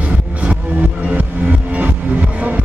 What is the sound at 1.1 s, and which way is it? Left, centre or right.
Music, right.